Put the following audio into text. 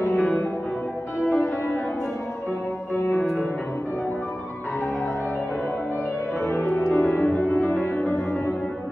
(no speech)